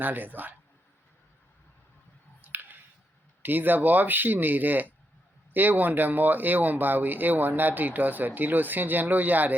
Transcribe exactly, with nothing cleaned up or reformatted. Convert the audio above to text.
နားလည်သွားတယ်ဒီသဘောရှိနေတဲ့ဧဝံဓမ္မောဧဝံဘာဝီဧဝံအနတ္တိတောဆိုဒီလိုဆင်ခြင်လို့ရတယ်။